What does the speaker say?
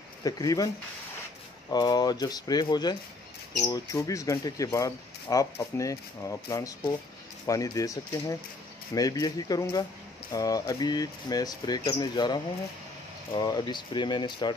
तकरीबन जब स्प्रे हो जाए तो 24 घंटे के बाद आप अपने प्लांट्स को पानी दे सकते हैं। मैं भी यही करूँगा। अभी मैं स्प्रे करने जा रहा हूँ। अभी स्प्रे मैंने स्टार्ट।